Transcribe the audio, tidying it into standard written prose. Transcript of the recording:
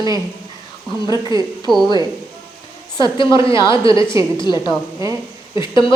ഉംറക്ക് പോവേ. സത്യം പറഞ്ഞ് ഞാൻ ഇതുവരെ ചെയ്തിട്ടില്ല കേട്ടോ. ഇഷ്ടം.